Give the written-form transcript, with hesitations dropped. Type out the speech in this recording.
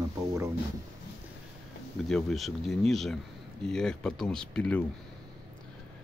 По уровню, где выше, где ниже. И я их потом спилю.